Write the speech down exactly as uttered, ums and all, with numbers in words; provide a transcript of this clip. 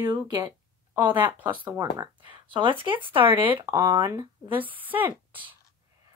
You get all that plus the warmer. So let's get started on the scent.